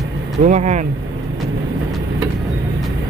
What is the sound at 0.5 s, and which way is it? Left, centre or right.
Speech, right.